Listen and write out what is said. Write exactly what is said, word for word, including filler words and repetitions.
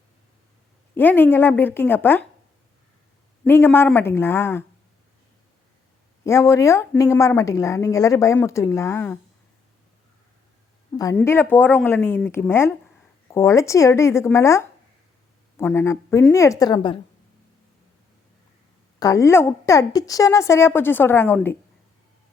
ஏன் நீங்கள்லாம் இப்படி இருக்கீங்க? அப்போ நீங்கள் மாற மாட்டீங்களா? ஏன் ஓரியோ, நீங்கள் மாற மாட்டீங்களா? நீங்கள் எல்லோரையும் பயமுறுத்துவீங்களா? வண்டியில் போகிறவங்கள நீ இன்றைக்கி மேலே குலைச்சி எடு, இதுக்கு மேலே உன்னை நான் பின்னி எடுத்துடுறேன் பாரு. கல்லை விட்டு அடிச்சேன்னா சரியாக போச்சு சொல்கிறாங்க உண்டி.